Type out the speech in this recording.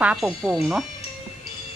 ฟ้าโปร่งๆเนาะ